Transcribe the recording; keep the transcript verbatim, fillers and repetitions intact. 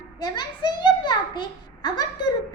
எவன் செய்யும் யாக்கை அகத்துறுப்பு.